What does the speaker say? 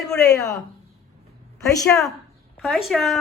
Buraya. Paşa. Paşa.